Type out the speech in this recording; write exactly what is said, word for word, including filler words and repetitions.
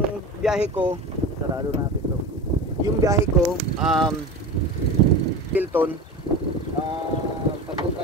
Biyahe ko, sarado natin to. Yung biyahe ko, um, Hilton, uh, papunta.